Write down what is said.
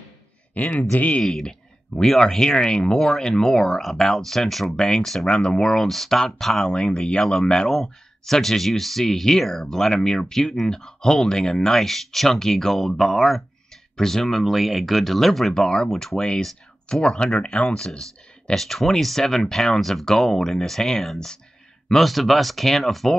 Indeed, we are hearing more and more about central banks around the world stockpiling the yellow metal, such as you see here, Vladimir Putin holding a nice chunky gold bar, presumably a good delivery bar, which weighs 400 ounces. That's 27 pounds of gold in his hands. Most of us can't afford.